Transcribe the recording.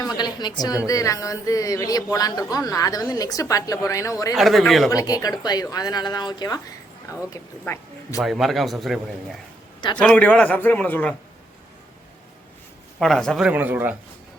மக்களே, நெக்ஸ்ட் வந்து நாங்கள் வந்து வெளியே போகலான்னு இருக்கோம். அதை வந்து நெக்ஸ்ட் பார்ட்டில் போகிறோம். ஏன்னா ஒரே அடுத்த வீடியோல உங்களுக்கே கடுப்பாயிரும். அதனால தான். ஓகேவா? ஓகே, பாய். பாய். மறக்காம சப்ஸ்கிரைப் பண்ணிடுங்க. டாடா. சோனுக்குட்டி வாடா, சப்ஸ்கிரைப் பண்ண சொல்கிறேன். வாடா, சப்ஸ்கிரைப் பண்ண சொல்கிறேன்.